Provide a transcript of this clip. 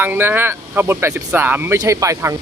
นะฮะขบวน 83 ไม่ใช่ปลายทาง